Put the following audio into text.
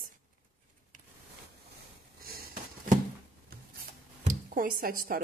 Com os 7 tarôs.